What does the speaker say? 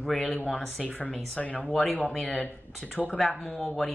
Really want to see from me. So, you know, what do you want me to talk about more? What do